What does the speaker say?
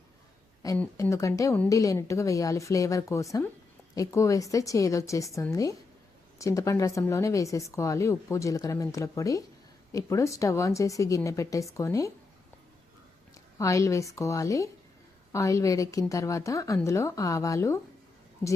ఎందుకంటే ఉండి లేనట్టుగా వేయాలి ఫ్లేవర్ కోసం. ఎక్కువ వేస్తే చేదొచ్చేస్తుంది. చింతపండు రసంలోనే వేసేసుకోవాలి ఉప్పు, జీలకర్ర, మెంతుల పొడి. ఇప్పుడు స్టవ్ ఆన్ చేసి గిన్నె పెట్టేసుకొని ఆయిల్ వేసుకోవాలి. ఆయిల్ వేడెక్కిన తర్వాత అందులో ఆవాలు,